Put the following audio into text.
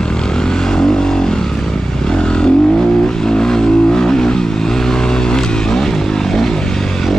(no speech)